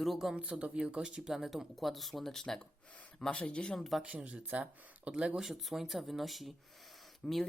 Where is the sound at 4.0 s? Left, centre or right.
Right.